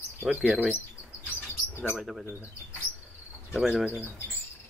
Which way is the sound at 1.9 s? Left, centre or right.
Centre.